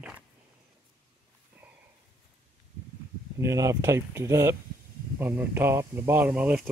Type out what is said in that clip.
And then I've taped it up on the top and the bottom. I left the